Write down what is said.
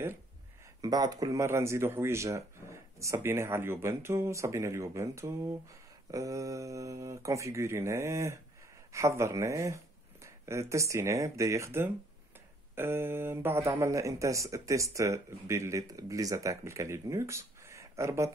من بعد كل مرة نزيدو حويجة صبيناه على ال Ubuntu، صبينا ال Ubuntu، كونفيغوريناه، حضرناه، تستيناه، بدا يخدم. من بعد عملنا un test ب les attaques بال Kali Linux. ربطنا.